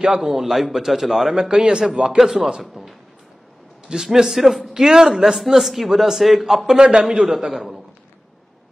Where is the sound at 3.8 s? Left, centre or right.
Centre.